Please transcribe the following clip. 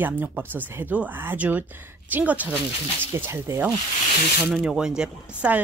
압력밥솥에 해도 아주 찐 것처럼 이렇게 맛있게 잘 돼요. 그래서 저는 요거 이제 쌀.